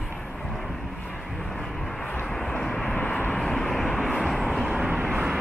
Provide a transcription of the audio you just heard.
(no speech)